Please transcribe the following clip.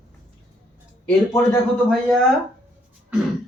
এরপরে দেখো তো ভাইয়া।